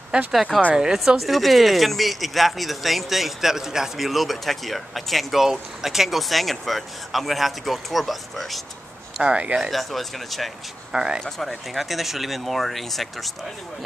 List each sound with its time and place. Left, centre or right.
0.3 s speech: centre
9.2 s speech: right
9.7 s speech: centre
10.9 s speech: centre
11.2 s speech: centre